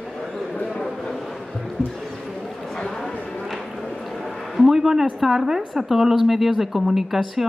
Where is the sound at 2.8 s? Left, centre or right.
Centre.